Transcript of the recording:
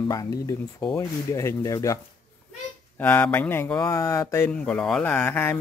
Bản đi đường phố hay đi địa hình đều được. Bánh này có tên của nó là.